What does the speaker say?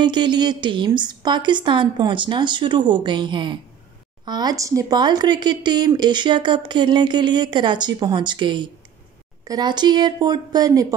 के लिए टीम्स पाकिस्तान पहुंचना शुरू हो गई हैं। आज Nepal cricket team Asia cup खेलने के लिए कराची पहुंच गई। कराची एयरपोर्ट पर नेपाल।